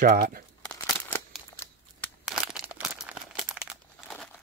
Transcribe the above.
Shot.